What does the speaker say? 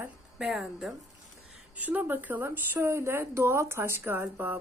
Beğendim. Şuna bakalım. Şöyle doğal taş galiba.